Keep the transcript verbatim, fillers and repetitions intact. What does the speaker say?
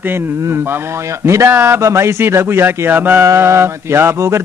Ni dhaabama isiirra guyyaa qiyaamaa yaaboo.